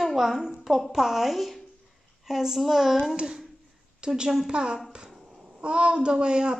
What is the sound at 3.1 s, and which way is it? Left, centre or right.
A woman's voice, centre.